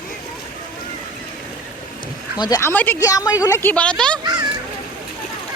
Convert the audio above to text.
মজা। আমার এটা কি, আমার এগুলো কি বলো তো?